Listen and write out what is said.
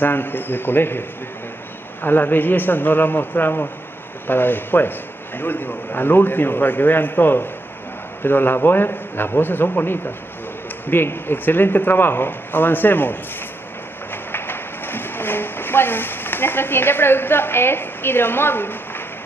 Del colegio. A las bellezas no las mostramos para después. Al último, para que vean todo. Pero las voces son bonitas. Bien, excelente trabajo. Avancemos. Bueno, nuestro siguiente producto es Hidromóvil.